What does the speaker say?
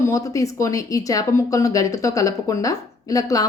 మూత తీసుకొని ఈ చేప ముక్కలను గరిటెతో కలపకుండా ఇలా.